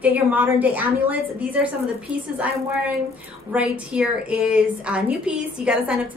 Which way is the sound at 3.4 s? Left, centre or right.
Centre.